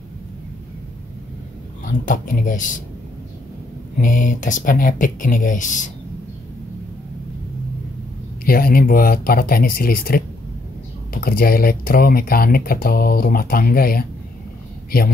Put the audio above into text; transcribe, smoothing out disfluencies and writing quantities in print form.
Mantap ini guys. Ini test pen epic ini guys. Ya, ini buat para teknisi listrik, pekerja elektro, mekanik, atau rumah tangga ya, yang